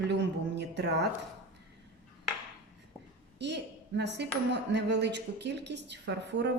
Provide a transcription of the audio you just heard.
Плюмбум нітрат. І насипемо невеличку кількість фарфорової.